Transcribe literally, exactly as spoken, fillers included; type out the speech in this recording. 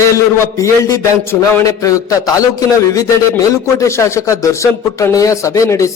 ನಡೆಯಲಿರುವ PLD bank ಚುನಾವಣೆ ಪ್ರಯುಕ್ತ ತಾಲೂಕಿನ ವಿವಿಧೆಡೆ ಮೇಲುಕೋಟೆ ಶಾಸಕ ದರ್ಶನ್ ಪುಟ್ಟಣ್ಣಯ್ಯ ಸಭೆ ನಡೆಸಿ.